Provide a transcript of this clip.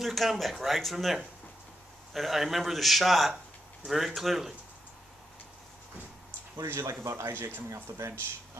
Their comeback right from there. I remember the shot very clearly. What did you like about IJ coming off the bench?